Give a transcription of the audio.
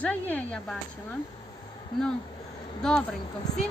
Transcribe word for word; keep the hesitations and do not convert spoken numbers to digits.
Вже є, я бачила. Ну, добренько. Всім.